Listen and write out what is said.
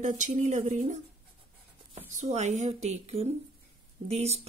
अच्छी नहीं लग रही ना, so I have taken these.